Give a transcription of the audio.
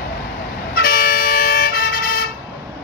(no speech)